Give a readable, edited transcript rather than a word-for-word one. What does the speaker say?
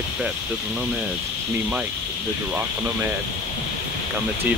Expats, Digital Nomads. It's me, Mike, the Digital Aqua Nomad. Coming to you.